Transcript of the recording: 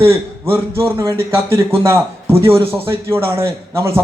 വെറുംചോറിന് വേണ്ടി കാത്തിരിക്കുന്ന പുതിയൊരു സൊസൈറ്റിയോടാണ് നമ്മൾ.